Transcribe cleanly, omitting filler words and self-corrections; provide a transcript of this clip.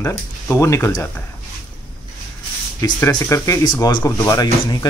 अंदर, तो वो निकल जाता है। इस तरह से करके इस गॉज को दोबारा यूज़ नहीं करें।